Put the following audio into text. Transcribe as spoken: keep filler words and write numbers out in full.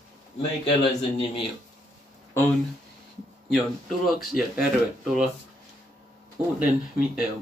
Meikäläisen nimi on Jon Tuloks ja tervetuloa uuden videon.